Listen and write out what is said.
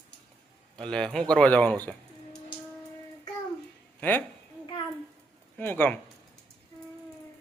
એટલે શું કરવા જવાનું છે? હે, શું કામ?